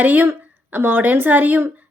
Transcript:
സാരിയും മോഡേൺ സാരിയും.